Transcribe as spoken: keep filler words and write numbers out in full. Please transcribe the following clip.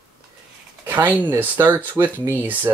Kindness starts with me, says.